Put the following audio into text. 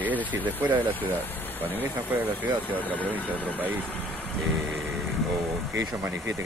Es decir, de fuera de la ciudad. Cuando ingresan fuera de la ciudad, sea otra provincia, otro país, o que ellos manifiesten.